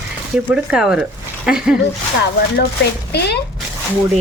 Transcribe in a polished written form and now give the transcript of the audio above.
ఇప్పుడు కవరు. కవర్లో పెట్టి. మూడు.